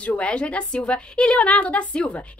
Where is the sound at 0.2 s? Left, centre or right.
Left.